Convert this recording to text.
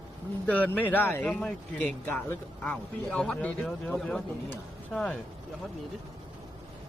เดินไม่ได้ ถ้าไม่กิน เกะกะแล้วก็อ้าว พี่เอาฮอตหนีดิ เดี๋ยวเดี๋ยวเดี๋ยว ตัวนี้อ่ะ ใช่ เดี๋ยวฮอตหนีดิ